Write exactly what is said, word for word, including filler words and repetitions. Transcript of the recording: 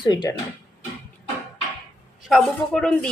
Sweetener. সব উপকরণ দিয়ে।